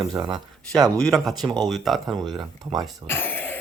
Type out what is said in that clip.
냄새가 나. 시아, 우유랑 같이 먹어. 우유, 따뜻한 우유랑 더 맛있어.